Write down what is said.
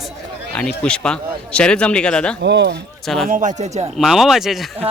आणि पुष्पा. शर्यत जमली का दादा? हो. चला. मामा बाच्याच्या. मामा वाचायच्या.